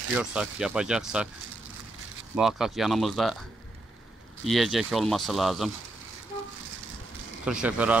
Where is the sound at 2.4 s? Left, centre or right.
Centre.